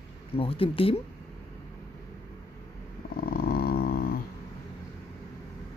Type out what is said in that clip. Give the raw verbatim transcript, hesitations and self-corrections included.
Màu tím tím.